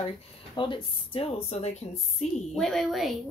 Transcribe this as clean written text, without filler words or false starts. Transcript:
Hold it still so they can see. Wait, wait, wait.